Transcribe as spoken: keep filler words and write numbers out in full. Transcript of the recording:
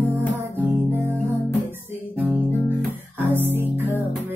जीना कैसे जीना, हाँसी।